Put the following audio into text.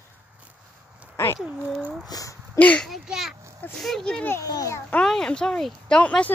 Alright. Alright, I'm sorry. Don't mess.